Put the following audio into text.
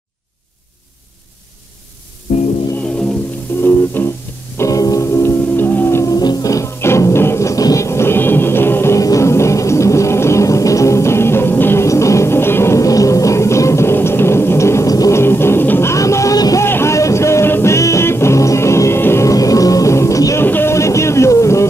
I'm gonna tell you how it's gonna be. You're gonna give your love.